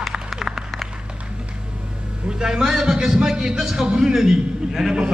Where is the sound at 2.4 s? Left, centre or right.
Centre.